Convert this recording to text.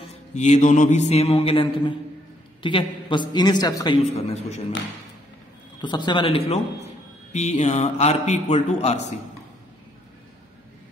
ये दोनों भी सेम होंगे लेंथ में, ठीक है। बस इन्हीं स्टेप्स का यूज करना है इस क्वेश्चन में। तो सबसे पहले लिख लो RP equal to RC।